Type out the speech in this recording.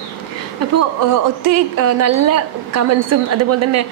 അപ്പോൾ ഒത്തിരി നല്ല കമൻസും അതുപോലെ തന്നെ.